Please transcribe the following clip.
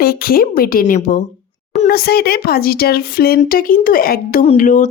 রেখে বেটে নেব। অন্য সাইডে ভাজিটার ফ্লেমটা কিন্তু একদম লো।